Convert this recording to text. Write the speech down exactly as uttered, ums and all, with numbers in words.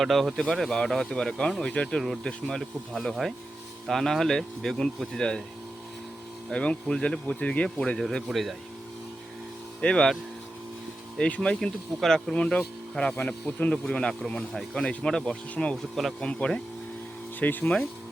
এগারোটাও হতে পারে, বারোটা হতে পারে, কারণ ওইটা একটু রোদের সময় হলে খুব ভালো হয়, তা না হলে বেগুন পচে যায় এবং ফুল জলে পচে গিয়ে পড়ে ঝরে পড়ে যায়। এবার এই সময় কিন্তু পোকার আক্রমণটাও খারাপ হয় না, প্রচণ্ড পরিমাণে আক্রমণ হয়, কারণ এই সময়টা বর্ষার সময় ওষুধপালা কম পড়ে, সেই সময়।